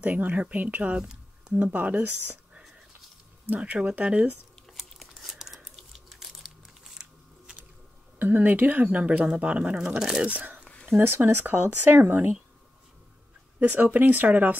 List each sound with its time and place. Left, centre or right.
0.0 s speech: right
0.9 s a sound: centre
1.6 s speech: right
3.4 s speech: right
4.8 s a sound: centre
8.2 s speech: right
8.8 s speech: right
9.8 s speech: centre
10.2 s speech: right
11.0 s speech: right
13.6 s speech: right